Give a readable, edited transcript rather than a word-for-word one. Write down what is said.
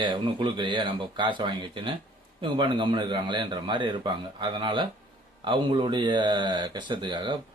இன்னும் குழுக்கலையே, நம்ம காசை வாங்கி வச்சுன்னு இவங்க பாட்டு கம்முன்னு இருக்கிறாங்களேன்ற மாதிரி இருப்பாங்க. அதனால் அவங்களுடைய கஷ்டத்துக்காக.